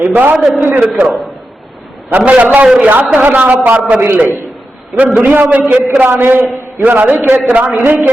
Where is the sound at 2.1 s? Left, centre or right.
Right.